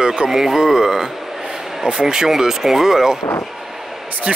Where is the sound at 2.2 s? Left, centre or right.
Centre.